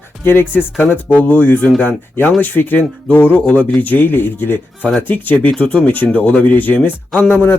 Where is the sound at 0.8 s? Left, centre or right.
Left.